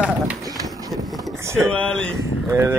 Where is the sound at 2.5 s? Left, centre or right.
Right.